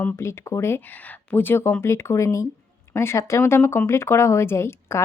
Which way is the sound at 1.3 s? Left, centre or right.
Left.